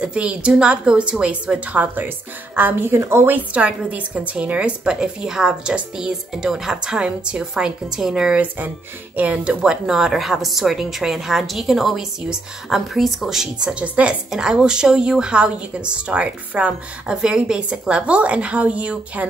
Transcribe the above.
They do not go to waste with toddlers. You can always start with these containers, but if you have just these and don't have time to find containers and whatnot, or have a sorting tray in hand, you can always use preschool sheets such as this. And I will show you how you can start from a very basic level and how you can